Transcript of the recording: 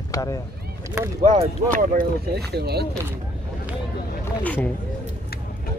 Корея.